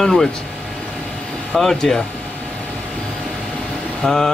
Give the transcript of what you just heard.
Downwards. Oh dear.